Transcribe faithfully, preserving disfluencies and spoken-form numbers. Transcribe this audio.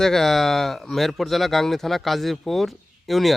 আহ, মেহেরপুর জেলা, গাংনী থানা, কাজীপুর ইউনিয়ন।